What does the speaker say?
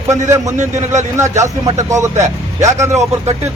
ಬಂದಿದೆ. ಮುಂದಿನ ದಿನಗಳಲ್ಲಿ ಇನ್ನೂ ಜಾಸ್ತಿ ಮಟ್ಟಕ್ಕೆ ಹೋಗುತ್ತೆ. ಯಾಕಂದ್ರೆ ಒಬ್ಬರು ಕಟ್ಟಿ.